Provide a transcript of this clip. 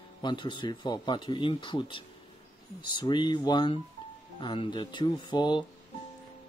1 2 3 4, but you input 3 1 and 2 4.